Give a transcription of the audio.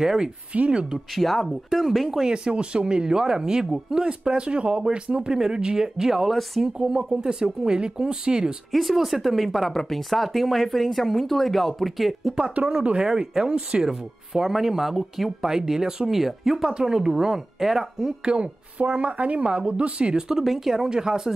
Harry, filho do Tiago, também conheceu o seu melhor amigo no Expresso de Hogwarts no primeiro dia de aula, assim como aconteceu com ele com o Sirius. E se você também parar pra pensar, tem uma referência muito legal, porque o patrono do Harry é um cervo, forma animago que o pai dele assumia. E o patrono do Ron era um cão, forma animago do Sirius. Tudo bem que eram de raças